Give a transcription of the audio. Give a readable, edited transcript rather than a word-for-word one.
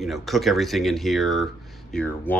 cook everything in here, your